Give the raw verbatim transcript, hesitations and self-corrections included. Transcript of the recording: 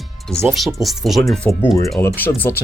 Zawsze po stworzeniu fabuły, ale przed zaczęciem.